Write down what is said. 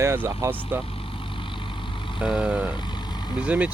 Beyaza hasta. Bizim için.